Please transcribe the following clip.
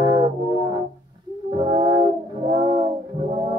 (no speech)